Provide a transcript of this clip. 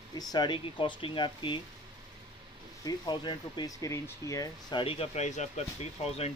इस साड़ी की कॉस्टिंग आपकी 3000 रुपीज़ की रेंज की है। साड़ी का प्राइस आपका 3000।